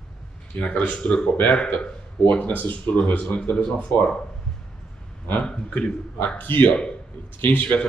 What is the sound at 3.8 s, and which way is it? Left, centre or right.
Speech, left.